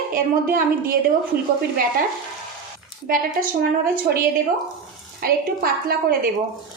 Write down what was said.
এর মধ্যে আমি দিয়ে দেবো ফুলকপির ব্যাটার। ব্যাটারটা সমানভাবে ছড়িয়ে দেব আর একটু পাতলা করে দেব।